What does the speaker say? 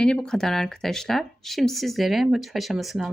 Bu kadar arkadaşlar. Şimdi sizlere motif aşamasını